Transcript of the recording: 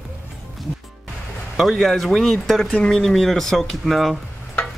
Okay guys, we need 13mm socket now.